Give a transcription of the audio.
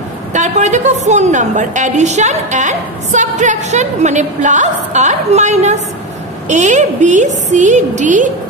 তারপরে দেখো 4 number, addition and subtraction, মানে plus R minus. A B C D.